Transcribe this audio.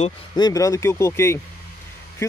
Lembrando que eu coloquei filtro.